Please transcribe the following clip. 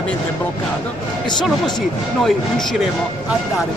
Bloccato, e solo così noi riusciremo a dare.